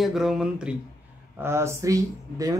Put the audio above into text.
गृहमंत्री श्री देवेंद्र.